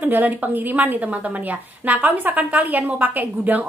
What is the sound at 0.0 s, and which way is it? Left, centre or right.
A woman's voice, right.